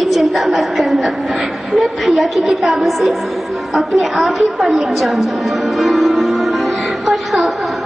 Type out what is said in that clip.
चिंता मत करना, मैं भैया की किताबों से अपने आप ही पढ़ लिख जाऊंगी। और हाँ,